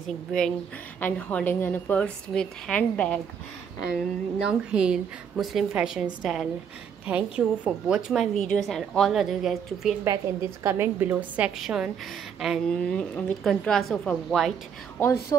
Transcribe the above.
Wearing and holding in a purse with handbag and long heel Muslim fashion style. Thank you for watching my videos and all other guys to feedback in this comment below section, and with contrast of a white. Also.